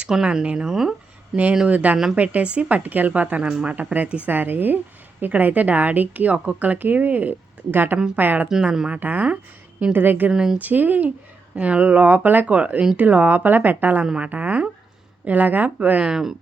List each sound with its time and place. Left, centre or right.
0.1 s speech: centre
1.6 s a woman's voice: right
3.5 s speech: centre
4.3 s a woman's voice: right
10.2 s speech: centre
10.6 s a woman's voice: right
12.5 s a woman's voice: right
14.0 s speech: centre
14.3 s a woman's voice: right
16.0 s speech: centre